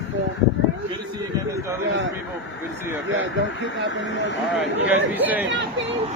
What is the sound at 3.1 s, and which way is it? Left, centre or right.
Speech, right.